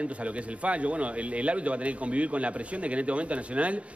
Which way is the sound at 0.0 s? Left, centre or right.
Right.